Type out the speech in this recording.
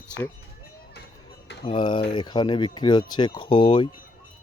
আর এখানে বিক্রি হচ্ছে খই।